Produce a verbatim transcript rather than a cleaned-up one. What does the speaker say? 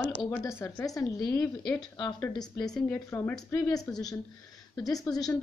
Over the surface and leave it after displacing it from its previous position. तो जिस position.